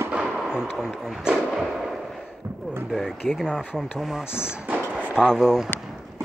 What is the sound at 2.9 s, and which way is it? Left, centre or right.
Speech, centre.